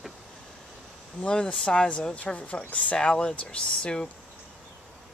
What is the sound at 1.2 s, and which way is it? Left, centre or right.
Speech, centre.